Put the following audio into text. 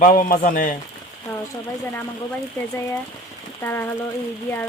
বাবা মা জানে? হ্যাঁ, সবাই জানে। আমাকে বাড়িতে যায় তারা হলো এই বিয়ার।